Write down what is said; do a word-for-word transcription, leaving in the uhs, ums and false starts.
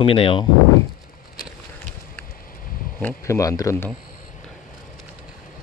품이네요. 어? 뱀을 안 들었나?